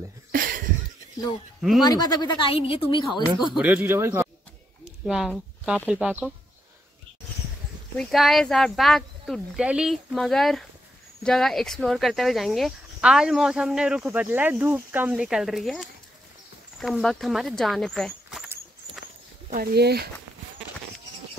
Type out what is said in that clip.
लो, तुम्हारी बात अभी तक आई नहीं है, तुम ही खाओ इसको। बढ़िया चीज है भाई। वाह, का फल पाको। We guys are back to Delhi, मगर जगह एक्सप्लोर करते हुए जाएंगे। आज मौसम ने रुख बदला है, धूप कम निकल रही है, कम वक्त हमारे जाने पे। और ये।